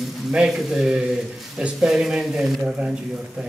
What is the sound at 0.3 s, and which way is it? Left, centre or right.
A man's voice, centre.